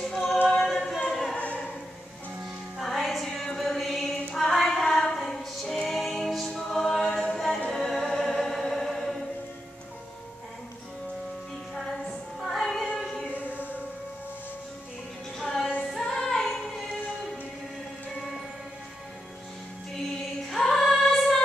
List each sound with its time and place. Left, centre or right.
0.1 s choir: centre
0.7 s music: centre
1.3 s choir: left
2.8 s music: centre
4.3 s female singing: centre
5.9 s a capella: centre
7.7 s music: centre
11.7 s music: centre
12.9 s a sound: centre
13.3 s music: right
15.3 s music: centre
16.0 s female singing: centre
20.4 s female singing: centre